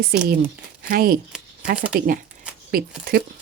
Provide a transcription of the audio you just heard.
ซีลให้พลาสติกเนี่ยปิดทึบ